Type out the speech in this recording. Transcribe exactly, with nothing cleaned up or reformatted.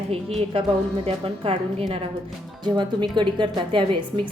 आहे ही एका बाउलमध्ये आपण काढून घेणार आहोत. जेव्हा तुम्ही कढी करता त्यावेळेस मिक्स.